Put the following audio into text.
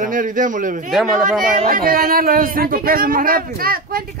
Y démosle, ve. Démosle, pues, hay que ganar los 5 pesos más rápido.